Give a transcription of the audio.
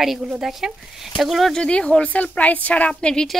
শাড়িগুলো দেখেন, এগুলোর যদি হোলসেল প্রাইস ছাড়া আপনি রিটেল।